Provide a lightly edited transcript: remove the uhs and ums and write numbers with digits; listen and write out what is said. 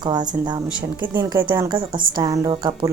కోవాల్సింది ఆ మిషన్కి. దీనికైతే కనుక ఒక స్టాండ్, ఒక.